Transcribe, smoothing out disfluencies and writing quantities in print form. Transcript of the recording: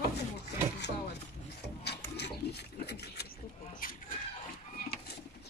Что хочешь.